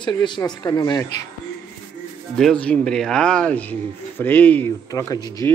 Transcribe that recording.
Serviço nessa caminhonete, desde embreagem, freio, troca de